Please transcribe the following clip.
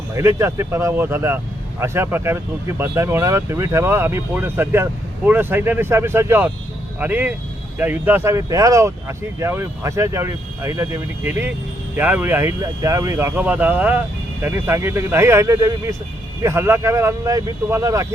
महिलेच्या हस्ते पराभव झाला. अशा प्रकारे तुमची बदनामी होणार आहे. तुम्ही ठरवा, आम्ही पूर्ण सध्या पूर्ण सैन्यानिशी आम्ही सज्ज आहोत आणि त्या युद्धास आम्ही तयार आहोत. अशी ज्यावेळी भाषा ज्यावेळी अहिल्यादेवींनी केली, त्यावेळी राघोबा दादा त्यांनी सांगितलं की नाही अहिल्यादेवी, मी हल्ला करायला आलो नाही, मी तुम्हाला राखी.